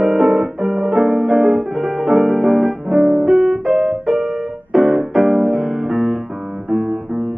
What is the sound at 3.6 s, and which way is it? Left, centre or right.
Music, centre.